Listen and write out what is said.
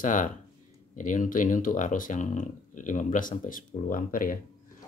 Besar. Jadi untuk ini untuk arus yang 15 sampai 10 ampere ya.